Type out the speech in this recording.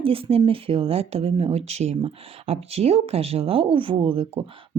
Радісними фіолетовими очима, а бджілка жила у вулику.